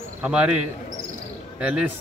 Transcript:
हमारे LS।